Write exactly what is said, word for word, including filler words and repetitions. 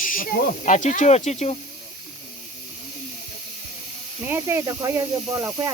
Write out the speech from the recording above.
啊，记住记住。没这都可以是包了，快。